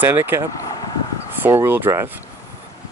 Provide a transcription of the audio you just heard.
Extended cab, four-wheel drive.